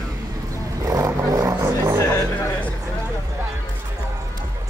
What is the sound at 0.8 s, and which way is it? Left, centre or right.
Vehicle, right.